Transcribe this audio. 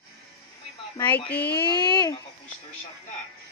Mikey! Booster shot na.